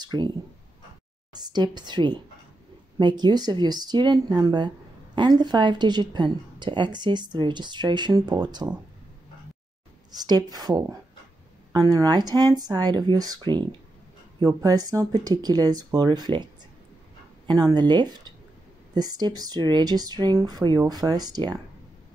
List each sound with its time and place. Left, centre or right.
0.0 s a woman's voice: centre
1.3 s a woman's voice: centre
10.1 s a woman's voice: centre
17.5 s a woman's voice: centre